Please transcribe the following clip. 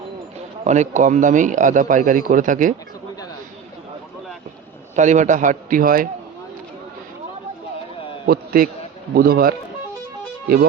অনেক কম দামেই আদা পাইকারি করে থাকে। টালিভাটা হাটটি হয় প্রত্যেক বুধবার এবং।